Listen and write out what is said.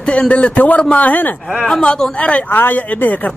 Indhiliti war maahine, amaad un eray caaya idhihi karta.